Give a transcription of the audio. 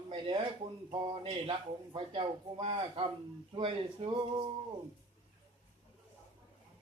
ไม่เด้อคุณพ่อนี่ละองค์พระเจ้าผู้มาคำช่วยสู้